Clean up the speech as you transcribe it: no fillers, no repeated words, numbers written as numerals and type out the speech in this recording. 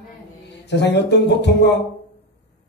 세상의 어떤 고통과